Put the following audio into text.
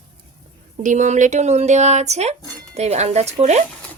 ডিম অমলেটেও নুন দেওয়া আছে, তাই আন্দাজ করে।